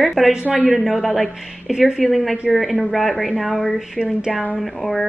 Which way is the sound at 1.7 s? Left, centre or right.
Centre.